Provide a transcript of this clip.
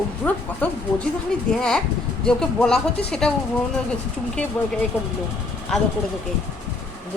পুরো কত বোঝে খালি দেখ, যে ওকে বলা হচ্ছে সেটা চুমকে এ করে দিল, আদর করে তোকে।